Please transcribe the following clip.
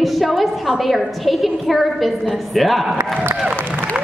Show us how they are taking care of business. Yeah.